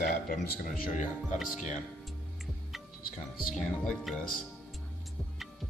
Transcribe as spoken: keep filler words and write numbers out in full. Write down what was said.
That, but I'm just gonna show you how to scan. Just kinda scan it like this.